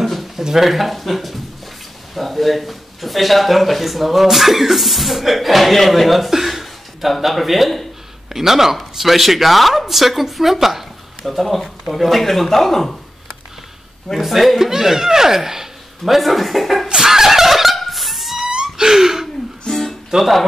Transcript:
É de verdade. Tá, peraí. Deixa eu fechar a tampa aqui, senão eu vou cair o negócio. Tá, dá pra ver ele? Ainda não. Você vai chegar, você vai cumprimentar. Então tá bom. Como que eu Tem que levantar ou não? Como é que Não sei. É. Mais ou menos. Então tá,